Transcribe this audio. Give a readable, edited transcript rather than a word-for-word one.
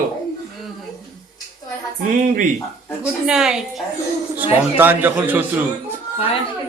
Good night. সন্তান যখন শত্রু।